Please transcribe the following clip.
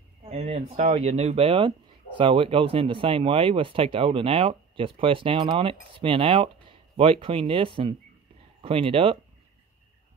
And then install your new bearing. So it goes in the same way. Let's take the old one out. Just press down on it, spin out, brake clean this and clean it up.